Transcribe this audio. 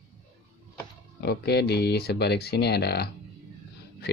Oke, di sebalik sini ada.